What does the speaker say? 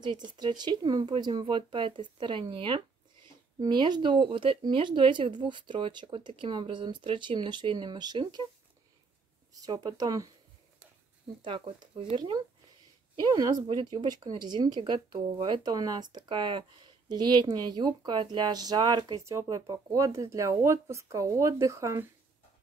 Смотрите, строчить мы будем вот по этой стороне, между этих двух строчек. Вот таким образом строчим на швейной машинке. Все, потом вот так вот вывернем. И у нас будет юбочка на резинке готова. Это у нас такая летняя юбка для жаркой, теплой погоды, для отпуска, отдыха.